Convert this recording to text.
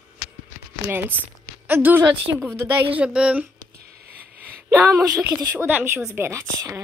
Więc dużo odcinków dodaję, żeby... No, może kiedyś uda mi się uzbierać, ale...